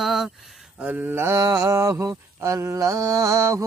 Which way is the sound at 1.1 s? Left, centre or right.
Right.